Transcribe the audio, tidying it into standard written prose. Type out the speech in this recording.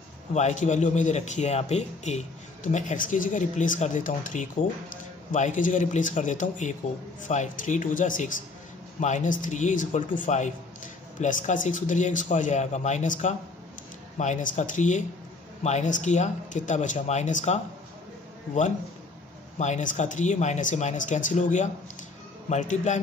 y की value हमें दे रखी है यहाँ पे a, तो मैं x की जगह रिप्लेस कर देता हूँ 3 को, y की जगह रिप्लेस कर देता हूँ a को। 5 3 2 जा 6, minus 3a is equal to 5, plus का 6 उधर जाएगा, इसको आ जाएगा माइनस का 3a, minus किया कितना बचा माइनस का 1, माइनस का 3a, minus से माइनस कैंसिल हो गया, मल्टीप्लाई।